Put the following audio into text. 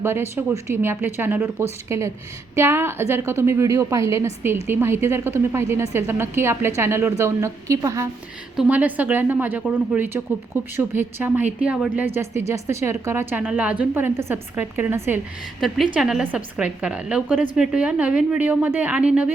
बऱ्याचशा गोष्टी मी आपल्या चॅनलवर पोस्ट केल्या आहेत. त्या जर का तुम्ही व्हिडिओ पाहिले नसतील, ती माहिती जर का तुम्ही पाहिली नसेल तर नक्की आपल्या चॅनलवर जाऊन नक्की पहा. तुम्हाला सगळ्यांना माझ्याकडून होळीच्या खूप खूप शुभेच्छा. माहिती आवडल्यास जास्तीत जास्त शेअर करा. चॅनलला अजूनपर्यंत सबस्क्राईब केलं नसेल तर प्लीज चॅनलला सबस्क्राईब करा. लवकरच भेटूया नवीन व्हिडिओमध्ये आणि नवीन.